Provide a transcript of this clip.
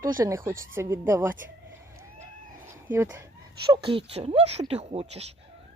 Тоже не хочеться віддавати. І от, що, кицю, ну що ти хочеш?